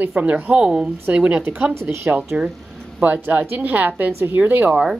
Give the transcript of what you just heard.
From their home, so they wouldn't have to come to the shelter, but it didn't happen, so here they are.